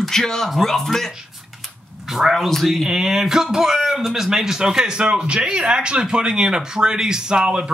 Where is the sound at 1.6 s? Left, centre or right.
Centre.